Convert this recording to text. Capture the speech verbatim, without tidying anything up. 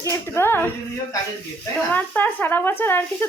Gift গো। প্রয়োজনীয় কাজের gift, তাই না? তোমার তো আর সারা বছর আর কিছু।